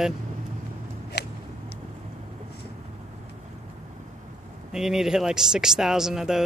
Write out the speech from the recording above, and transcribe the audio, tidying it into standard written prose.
You need to hit like 6,000 of those.